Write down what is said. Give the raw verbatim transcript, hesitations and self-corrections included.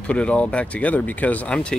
Put it all back together because I'm taking